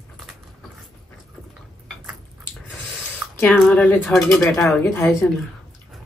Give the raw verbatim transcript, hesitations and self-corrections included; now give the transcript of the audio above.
क्यामेराले छड्के भेटा हो कि थाहै छैन।